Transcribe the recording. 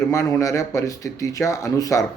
निर्माण होणाऱ्या परिस्थितीच्या अनुसार.